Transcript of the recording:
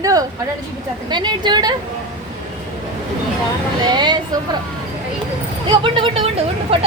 Bennett చూడు. ఏ super. ఇగో ఉండు ఉండు ఉండు ఉండు, ఫోటో.